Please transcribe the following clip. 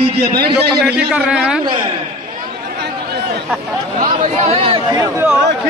जो कमेटी कर रहे हैं।